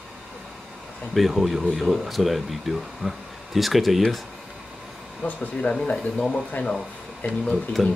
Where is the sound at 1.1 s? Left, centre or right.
Centre.